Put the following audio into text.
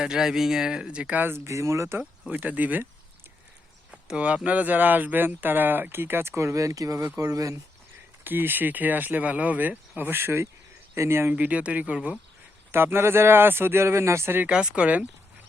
ড্রাইভিংয়ের যে কাজ মূলত ওইটা দিবে। তো আপনারা যারা আসবেন তারা কি কাজ করবেন, কিভাবে করবেন, কি শিখে আসলে ভালো হবে, অবশ্যই এ নিয়ে আমি ভিডিও তৈরি করব। তো আপনারা যারা সৌদি আরবের নার্সারির কাজ করেন,